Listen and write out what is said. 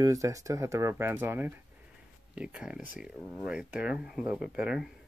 That still had the rubber bands on it. You kind of see it right there, a little bit better.